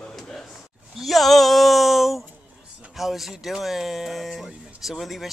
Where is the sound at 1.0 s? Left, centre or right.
Centre.